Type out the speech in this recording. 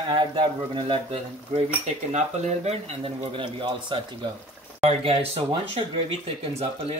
Add that, we're gonna let the gravy thicken up a little bit, and then we're gonna be all set to go. Alright guys, so once your gravy thickens up a little